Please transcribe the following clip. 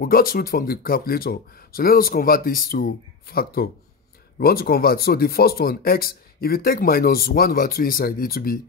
We got root from the calculator. So let us convert this to factor. We want to convert. So the first one, x, if you take minus 1 over 2 inside, it will be